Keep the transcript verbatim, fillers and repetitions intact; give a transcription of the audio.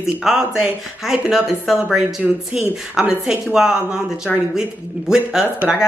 All day hyping up and celebrating Juneteenth. I'm gonna take you all along the journey with, with us, but I got